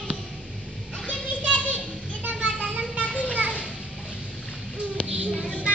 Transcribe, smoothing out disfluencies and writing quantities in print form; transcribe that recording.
Aja bisa di tempat dalam tapi nggak.